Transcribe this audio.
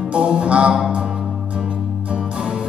Oh, how.